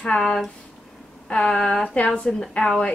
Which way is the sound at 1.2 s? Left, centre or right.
Centre.